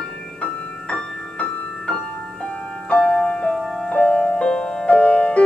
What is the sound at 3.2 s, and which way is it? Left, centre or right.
Music, left.